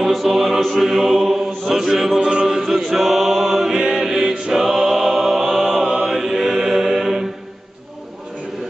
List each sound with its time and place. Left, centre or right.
0.0 s music: centre
0.8 s chant: centre
2.1 s chant: right
2.4 s chant: centre
3.0 s a sound: centre
3.9 s choir: centre
5.7 s mantra: centre
6.0 s chant: centre